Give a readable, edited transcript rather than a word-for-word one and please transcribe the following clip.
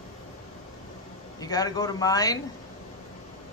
You got to go to mine.